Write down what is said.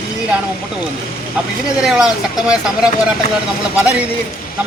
രീതിയിലാണ് മുമ്പോട്ട് പോകുന്നത്. അപ്പോൾ ഇതിനെതിരെയുള്ള ശക്തമായ സമര പോരാട്ടങ്ങളാണ് നമ്മൾ പല രീതിയിൽ.